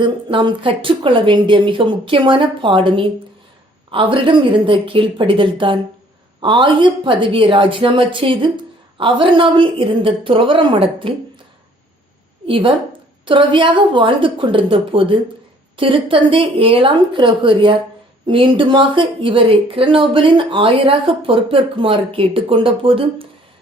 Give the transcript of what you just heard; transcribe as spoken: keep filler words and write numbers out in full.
நாம் கற்றுக்கொள்ள வேண்டிய மிக முக்கியமான பாடமே அவரிடம் இருந்த கீழ்ப்படிதல் தான். ஆயர் பதவியை ராஜினாமா செய்து அவர்னாவில் இருந்த துறவற மடத்தில் இவர் துறவியாக வாழ்ந்து கொண்டிருந்த போது திருத்தந்தை ஏழாம் கிரகோரியார் மீண்டுமாக இவரை கிரனோபலின் ஆயராக பொறுப்பேற்குமாறு கேட்டுக்கொண்ட போது.